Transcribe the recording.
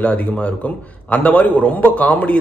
அதிகமாக இருக்கும். அந்த மாதிரி ரொம்ப காமெடி.